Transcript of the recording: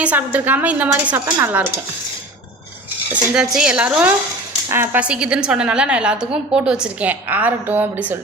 சாப்பிட்டு இருக்காமல் இந்த மாதிரி சாப்பிட்டா நல்லாயிருக்கும். செஞ்சாச்சு. எல்லோரும் பசிக்குதுன்னு சொன்னனால நான் எல்லாத்துக்கும் போட்டு வச்சுருக்கேன், ஆறட்டும் அப்படி சொல்லிட்டு.